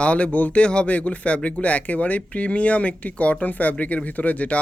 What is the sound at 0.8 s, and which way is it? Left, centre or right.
Speech, left.